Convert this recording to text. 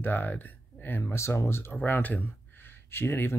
Died, and my son was around him. She didn't even